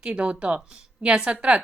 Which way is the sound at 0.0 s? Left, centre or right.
Right.